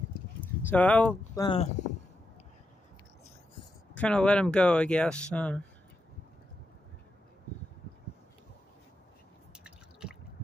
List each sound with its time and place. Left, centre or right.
0.7 s speech: centre
1.4 s speech: left
3.9 s speech: centre
9.6 s drip: centre